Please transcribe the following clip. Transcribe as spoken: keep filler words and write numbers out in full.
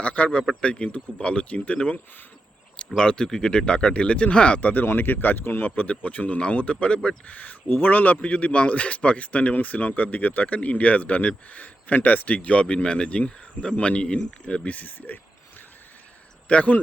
টাকার ব্যাপারটাই কিন্তু খুব ভালো চিনতেন এবং ভারতীয় ক্রিকেটে টাকা ঢেলেছেন। হ্যাঁ, তাদের অনেকের কাজকর্ম আপনাদের পছন্দ নাও হতে পারে, বাট ওভারঅল আপনি যদি বাংলাদেশ, পাকিস্তান এবং শ্রীলঙ্কার দিকে তাকান, India has done a fantastic job in managing the money in B C C I. তো এখন।